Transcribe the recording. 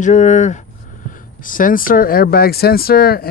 Sensor, airbag sensor.